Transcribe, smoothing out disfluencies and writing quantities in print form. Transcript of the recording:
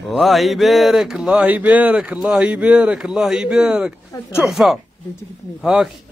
الله يبارك الله يبارك الله يبارك الله يبارك، تحفة. هاك.